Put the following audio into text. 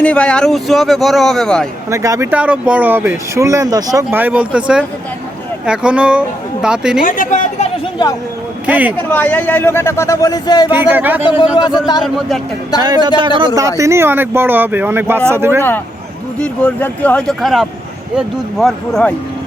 ভাই আরো উঁচু হবে, বড় হবে ভাই। মানে গাভীটা আরো বড় হবে। শুনলেন দর্শক, ভাই বলতেছে এখনো দাঁতিনি। কি? ভাই, এই লোক একটা কথা বলেছে, এই বাজারে কি কাকা? যত গরু আছে তার মধ্যে একটা। হ্যাঁ, এটা তো এখনো দাঁতিনি, অনেক বড় হবে, অনেক বাচ্চা দিবে। দুধের গরু দেখতে হয়তো খারাপ, এ দুধ ভরপুর হয়।